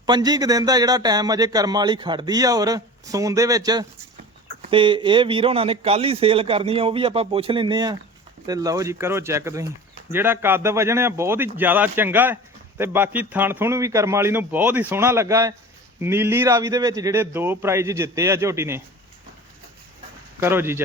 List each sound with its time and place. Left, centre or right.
0.0 s a man's voice: centre
20.4 s speech: centre